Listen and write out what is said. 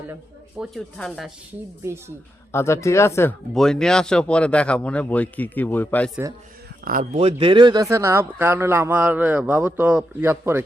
প্রচুর ঠান্ডা, শীত বেশি। আচ্ছা ঠিক আছে, বই নিয়ে আসো, পরে দেখা মনে বই কি কি বই পাইছে। আর বই দেরি হইতেছে না, কারণ হলো আমার বাবু তো ইয়াত পরে।